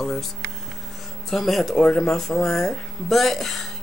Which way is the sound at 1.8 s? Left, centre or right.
Left.